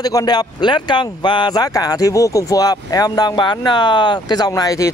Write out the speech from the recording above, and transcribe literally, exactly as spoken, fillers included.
Thì còn đẹp, led căng và giá cả thì vô cùng phù hợp. Em đang bán uh, cái dòng này thì.